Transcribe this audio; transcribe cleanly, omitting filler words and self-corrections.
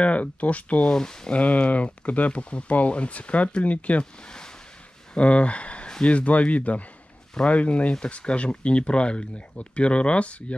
То, что когда я покупал антикапельники, есть два вида. Правильный, так скажем, и неправильный. Вот первый раз я